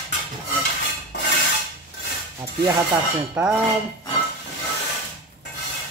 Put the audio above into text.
A pia já tá assentada.